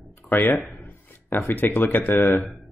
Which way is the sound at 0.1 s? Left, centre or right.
Left.